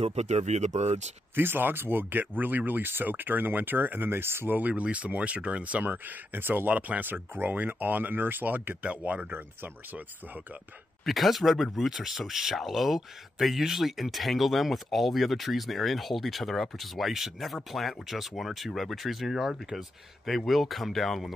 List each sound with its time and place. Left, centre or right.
1.3 s speech: right
11.1 s speech: centre